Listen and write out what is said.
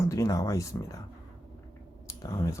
들이 나와 있습니다. 다음에서.